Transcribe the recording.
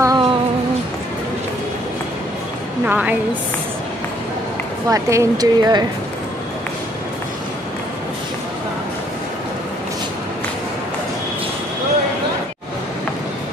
Oh, nice. What the interior.